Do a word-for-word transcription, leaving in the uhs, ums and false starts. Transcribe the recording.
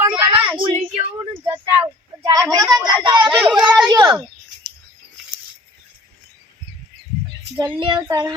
ભૂલી ગયો હું ને જતા આવું. જલ્દી આવજો. જલ્દી આવતા.